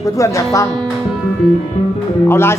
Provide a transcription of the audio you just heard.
เพื่อนๆอยากฟัง เอาลาย